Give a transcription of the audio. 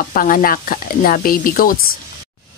panganak na baby goats.